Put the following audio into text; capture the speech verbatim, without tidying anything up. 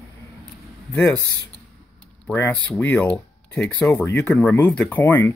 This brass wheel takes over. You can remove the coin.